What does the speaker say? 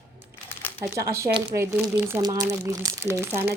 At saka syempre, dun din sa mga nagdi-display. Sana.